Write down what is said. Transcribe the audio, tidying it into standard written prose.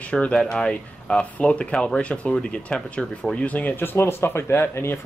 Sure that I float the calibration fluid to get temperature before using it. Just little stuff like that. Any